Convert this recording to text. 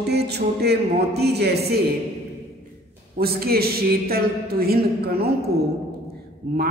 छोटे छोटे मोती जैसे उसके शीतल तुहिन कणों को।